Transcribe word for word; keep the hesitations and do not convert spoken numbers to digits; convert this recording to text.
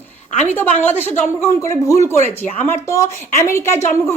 আমি তো বাংলাদেশে জন্মগ্রহণ করে ভুল করেছি, আমার তো আমেরিকায় জন্মগ্রহণ।